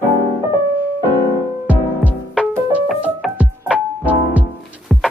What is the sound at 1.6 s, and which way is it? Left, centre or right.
Music, centre.